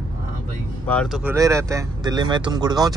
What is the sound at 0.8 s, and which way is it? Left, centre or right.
Speech, centre.